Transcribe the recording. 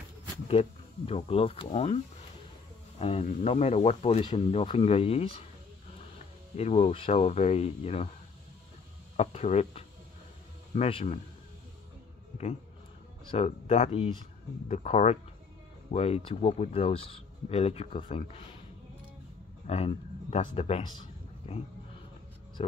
Get your glove on, and no matter what position your finger is, it will show a very, accurate measurement. Okay, so that is the correct way to work with those electrical things, and that's the best. Okay, so.